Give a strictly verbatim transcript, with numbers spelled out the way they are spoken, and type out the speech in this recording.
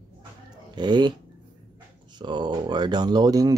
Okay, so we're downloading.